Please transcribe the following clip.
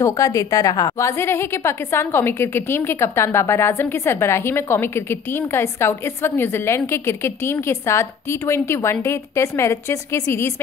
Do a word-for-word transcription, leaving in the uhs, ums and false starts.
धोखा देता रहा। वाज़ेह रहे कि पाकिस्तान कौमी क्रिकेट टीम के कप्तान बाबर आजम की सरबराही में कौमी क्रिकेट टीम का स्क्वाड इस वक्त न्यूजीलैंड के क्रिकेट टीम के साथ T twenty one day test matches के सीरीज में।